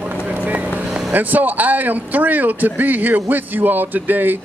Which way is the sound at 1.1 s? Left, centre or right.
Right.